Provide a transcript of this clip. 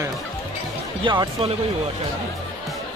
ये आर्ट्स वाले को ही हुआ शायद।